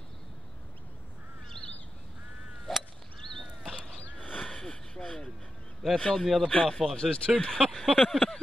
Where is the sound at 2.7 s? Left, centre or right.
Centre.